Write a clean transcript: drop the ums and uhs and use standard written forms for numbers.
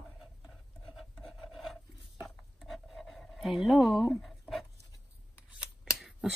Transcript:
Hello. Non.